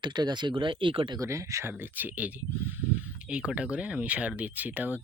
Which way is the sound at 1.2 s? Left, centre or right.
Right.